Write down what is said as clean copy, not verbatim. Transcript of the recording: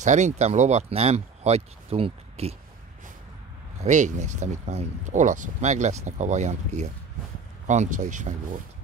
Szerintem lovat nem hagytunk ki. Végignéztem itt már mindent. Olaszok meg lesznek, a Vajant kijön. Kanca is meg volt.